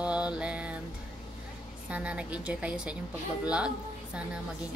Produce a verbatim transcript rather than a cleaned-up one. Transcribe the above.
And sana nag-enjoy kayo sa inyong pagbablog. Sana maging